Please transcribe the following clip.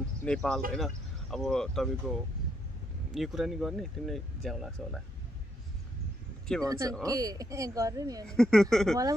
Nepal होइन। अब तपाईँको यो कुरा नि गर्ने, तिमीलाई झ्याउ लाग्छ होला, के भन्छ? के गर्ने नि अनि? मलाई।